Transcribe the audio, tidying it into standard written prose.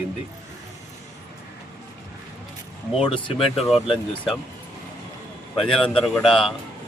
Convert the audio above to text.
3 cement రోడ్లను చూసాం. ప్రజలందరూ కూడా.